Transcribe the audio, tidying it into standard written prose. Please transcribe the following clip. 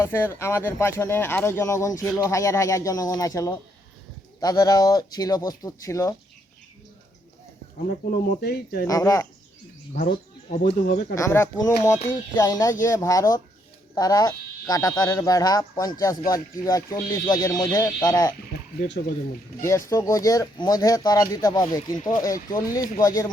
আমাদের পাছনে আরও জনগণ ছিল, হাজার হাজার জনগণ আছিল, তাদেরাও ছিল, প্রস্তুত ছিল। আমরা কোনো মতেই চাই না আমরা ভারত অবৈধভাবে আমরা কোনো মতেই চাই না যে ভারত তারা কাঁটাতারের বেড়া 50 গজ কিংবা 40 গজের মধ্যে তারা 150 গজের মধ্যে, 150 গজের মধ্যে তারা দিতে পারবে, কিন্তু এই 40 গজের।